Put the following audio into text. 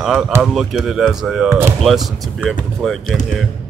I look at it as a blessing to be able to play again here.